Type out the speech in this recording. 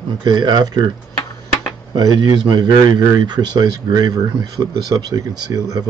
Okay, after I had used my very, very precise graver. Let me flip this up so you can see, have a